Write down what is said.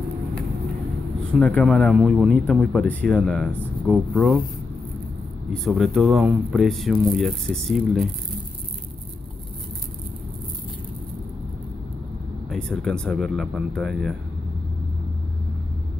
Es una cámara muy bonita, muy parecida a las GoPro y sobre todo a un precio muy accesible. Ahí se alcanza a ver la pantalla.